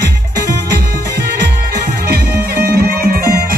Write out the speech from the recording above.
(no speech)